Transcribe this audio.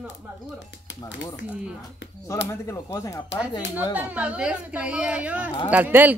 No, maduro. Maduro. Sí. Solamente que lo cocen aparte y luego. Tal vez creía yo. Tal.